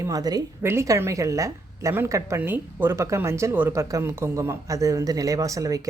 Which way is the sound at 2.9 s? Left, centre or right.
Right.